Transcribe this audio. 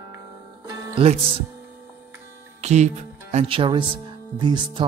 Let's keep and cherish these thoughts.